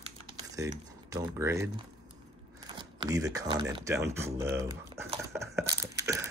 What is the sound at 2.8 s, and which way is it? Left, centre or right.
Speech, centre.